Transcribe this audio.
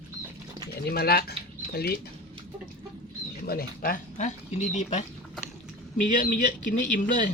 นี่อันนี้มะละมะลิ เห็นป่ะเนี่ยไปไปกินดีๆไป มีเยอะมีเยอะกินให้อิ่มเลย